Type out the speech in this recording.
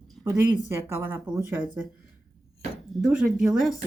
Подивіться, яка вона виходить. Дуже білесенька.